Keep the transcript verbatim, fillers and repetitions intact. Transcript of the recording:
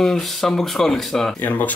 Unboxholics τώρα. Οι.